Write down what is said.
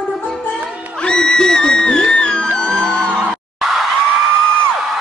Được mang tên Anh Chưa Từng Biết.